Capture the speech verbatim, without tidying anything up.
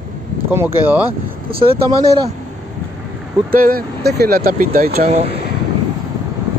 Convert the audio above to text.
Cómo quedó, ¿eh? Entonces de esta manera, ustedes dejen la tapita ahí, chango.